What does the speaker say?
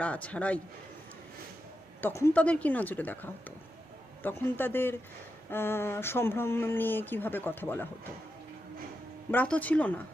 ছাড়াই, তখন তাদের কি নজরে দেখা হতো? তখন তাদের সম্ভ্রম নিয়ে কিভাবে কথা বলা হতো? ব্রা তো ছিল না।